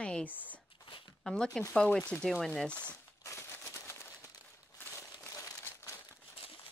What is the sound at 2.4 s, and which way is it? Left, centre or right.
Speech, centre.